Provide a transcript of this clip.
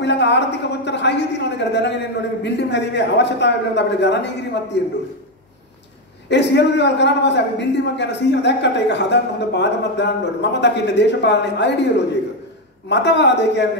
ළඟ ආර්ථික කොච්චර හයිය තියෙනවද කියලා දැනගෙන ඉන්න ඕනේ. මේ බිල්ඩින් හැදීමේ අවශ්‍යතාවය පිළිබඳ අපිට ගණනය කිරීමක් තියෙන්න ඕනේ. ඒ සියලු දේවල් කරාට පස්සේ අපි බිල්ඩින්ග් ගැන සිහින දැක්කට ඒක හදන්න හොඳ පාදමක් දාන්න ඕනේ. මම දකින්නේ දේශපාලනයේ අයිඩියොලොජි එක. මතවාදය කියන්නේ.